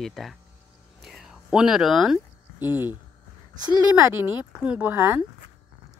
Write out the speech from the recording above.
오늘은 이 실리마린이 풍부한